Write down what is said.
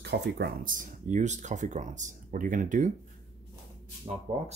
Coffee grounds, used coffee grounds. What are you gonna do? Knockbox.